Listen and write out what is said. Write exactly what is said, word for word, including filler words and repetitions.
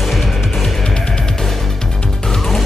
(no speech)